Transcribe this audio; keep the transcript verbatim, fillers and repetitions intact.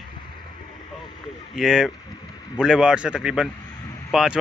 ये बुलेवार्ड से तकरीबन पाँचवा।